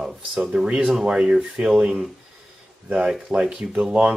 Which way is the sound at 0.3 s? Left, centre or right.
Centre.